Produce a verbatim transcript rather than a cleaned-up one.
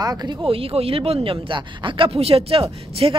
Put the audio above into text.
아, 그리고 이거 일본 염자 아까 보셨죠? 제가.